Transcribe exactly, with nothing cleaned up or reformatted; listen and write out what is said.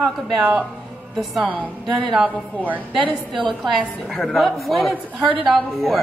Talk about the song, Done It All Before. That is still a classic. Heard it all before. When it's Heard It All Before.